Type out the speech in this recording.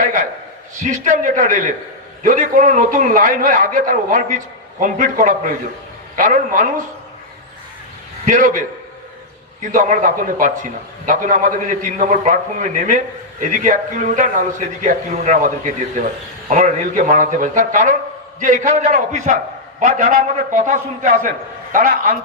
জায়গায় সিস্টেম যেটা রেলের, যদি কোনো নতুন লাইন হয় আগে তার ওভারব্রিজ কমপ্লিট করা প্রয়োজন, কারণ মানুষ বেরোবে, কিন্তু আমরা দাঁতনে পারছি না। দাঁতনে আমাদেরকে যে 3 নম্বর প্ল্যাটফর্মে নেমে এদিকে 1 কিলোমিটার, নাহলে সেদিকে 1 কিলোমিটার আমাদেরকে যেতে হয়। আমরা রেলকে মানাতে পারি। তার কারণ যে এখানে যারা অফিসার বা যারা আমাদের কথা শুনতে আসেন তারা।